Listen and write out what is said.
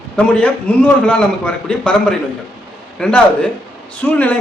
நம்முடைய முன்னோர்களால் நமக்கு வரக்கூடிய பரம்பரை நோய்கள். ரெண்டாவது சூழ்நிலை.